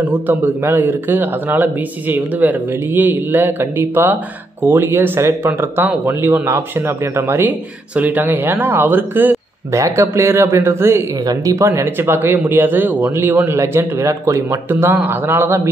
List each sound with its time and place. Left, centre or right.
0.0 s a man's voice: right
9.7 s speech: right
11.8 s a man's voice: right